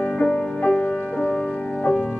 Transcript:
(no speech)